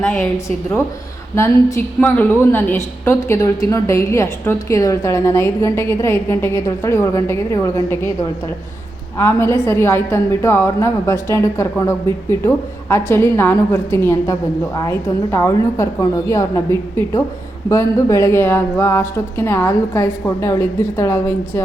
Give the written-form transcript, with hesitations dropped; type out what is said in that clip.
ಏಳ್ಸಿದ್ರು. ನನ್ನ ಚಿಕ್ಕ ಮಗಳು ನಾನು ಎಷ್ಟೊತ್ತಿಗೆ ಎದ್ದೇಳ್ತೀನೋ ಡೈಲಿ ಅಷ್ಟೊತ್ತಿಗೆ ಎದ್ದೇಳ್ತಾಳೆ. ನಾನು 5 ಗಂಟೆಗೆ ಎದ್ದರೆ 5 ಗಂಟೆಗೆ ಎದ್ದೇಳ್ತಾಳೆ, 7 ಗಂಟೆಗೆ ಎದ್ದರೆ 7 ಗಂಟೆಗೆ ಎದ್ದೇಳ್ತಾಳೆ. ಆಮೇಲೆ ಸರಿ ಆಯ್ತು ಅಂದ್ಬಿಟ್ಟು ಅವ್ರನ್ನ ಬಸ್ ಸ್ಟ್ಯಾಂಡಿಗೆ ಕರ್ಕೊಂಡೋಗಿ ಬಿಟ್ಬಿಟ್ಟು, ಆ ಚಳೀಲಿ ನಾನು ಬರ್ತೀನಿ ಅಂತ ಬಂದಳು. ಆಯಿತು ಅಂದ್ಬಿಟ್ಟು ಅವಳನ್ನೂ ಕರ್ಕೊಂಡೋಗಿ ಅವ್ರನ್ನ ಬಿಟ್ಬಿಟ್ಟು ಬಂದು, ಬೆಳಗ್ಗೆ ಅಲ್ವಾ, ಅಷ್ಟೊತ್ತಿಗೆ ಹಾಲು ಕಾಯಿಸ್ಕೊಂಡೆ. ಅವಳು ಎದ್ದಿರ್ತಾಳಲ್ವ ಇಂಚ.